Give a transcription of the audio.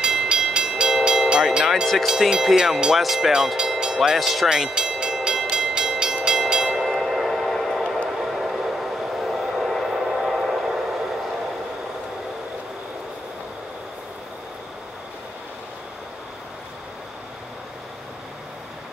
All right, 9:16 p.m. westbound, last train.